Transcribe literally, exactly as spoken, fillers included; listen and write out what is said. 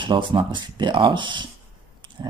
عشرة أس ناقص ال pH.